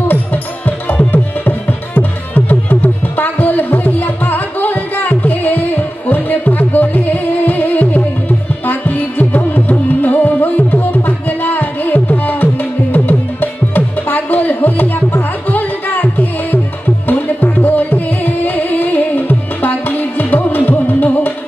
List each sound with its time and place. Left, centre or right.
0.1 s music: left